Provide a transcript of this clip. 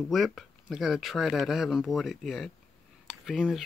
Whip. I gotta try that. I haven't bought it yet. Venus.